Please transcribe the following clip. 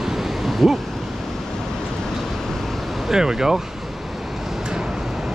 Woo. There we go.